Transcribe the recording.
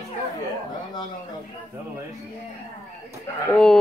No, no, no, no. Double aces. Oh.